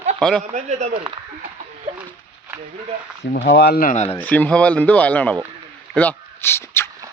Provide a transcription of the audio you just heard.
അവനോ? സിംഹവാലനാണല്ലത്. സിംഹവാലൻ. എന്ത് വാലനാണാവോ? ഇതാ.